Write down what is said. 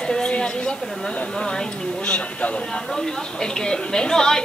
Arriba, pero no hay ninguno. El que, ¿ves? No hay.